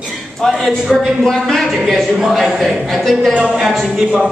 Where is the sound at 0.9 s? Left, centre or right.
Centre.